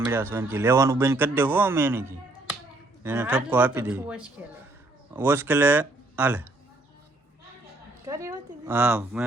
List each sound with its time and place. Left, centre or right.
0.1 s speech: centre
8.0 s speech: centre